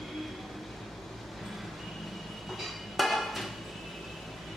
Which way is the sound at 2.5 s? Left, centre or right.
Centre.